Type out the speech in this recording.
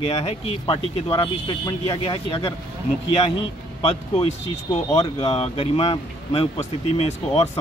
गया है कि पार्टी के द्वारा भी स्टेटमेंट दिया गया है कि अगर मुखिया ही पद को इस चीज़ को और गरिमा में उपस्थिति में इसको और।